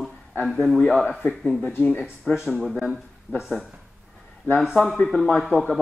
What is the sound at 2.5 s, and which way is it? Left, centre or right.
Speech, centre.